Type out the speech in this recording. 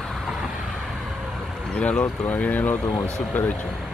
Mira el otro, ahí viene el otro con el super hecho.